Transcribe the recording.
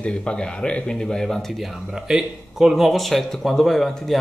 Devi pagare e quindi vai avanti di ambra. E col nuovo set, quando vai avanti di